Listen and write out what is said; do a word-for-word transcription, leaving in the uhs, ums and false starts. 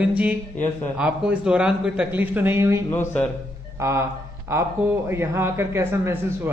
Ji. Yes sir. आपको इस दौरान कोई तकलीफ तो नहीं हुई? No sir. आ, आपको यहाँ आकर कैसा महसूस हुआ?